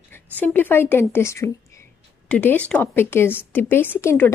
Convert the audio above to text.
Simplified Dentistry. Today's topic is the basic introduction.